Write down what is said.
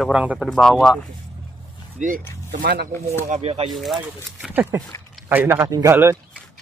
Kurang teh dibawa. Jadi teman aku mau ngambil kayu lah gitu. Kayuna ketinggalan.